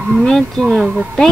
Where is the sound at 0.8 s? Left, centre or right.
Centre.